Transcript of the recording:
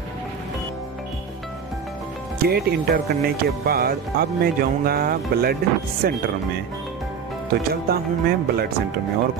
Gate inter करने के बाद अब मैं जाऊंगा ब्लड सेंटर में। तो चलता हूं मैं ब्लड सेंटर में और।